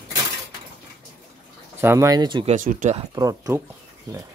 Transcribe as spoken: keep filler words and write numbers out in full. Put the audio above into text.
Sama ini juga sudah produk. Nah.